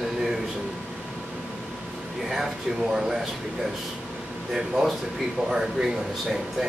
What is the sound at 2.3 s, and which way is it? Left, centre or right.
Speech, centre.